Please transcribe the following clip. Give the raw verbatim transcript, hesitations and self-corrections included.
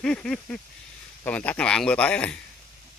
Thôi mình tắt các bạn, mưa tới rồi.